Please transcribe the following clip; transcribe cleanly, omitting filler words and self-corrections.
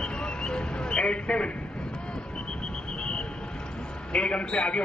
8-7, एक अंक से आगे।